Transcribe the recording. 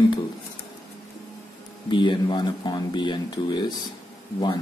Simple. Bn1 upon Bn2 is 1.